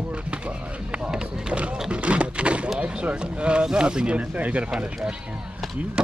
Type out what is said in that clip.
There's nothing in it. I got to find a trash can. You?